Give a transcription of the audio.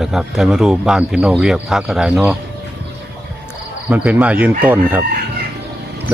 ครับ แต่ไม่รู้บ้านพี่น้องเรียกผักอะไรเนาะ มันเป็นไม้ยืนต้นครับ